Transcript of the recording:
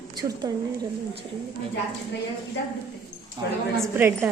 ಚೂರು ತಣ್ಣೀರಲ್ಲಿ ಒಂಚೂರು ಸ್ಪ್ರೆಡ್.